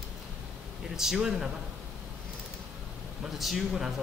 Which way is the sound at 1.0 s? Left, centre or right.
Centre.